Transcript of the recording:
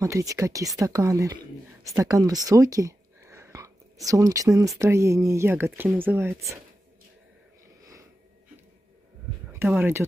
Смотрите, какие стаканы. Стакан высокий. Солнечное настроение. Ягодки называется. Товар идет.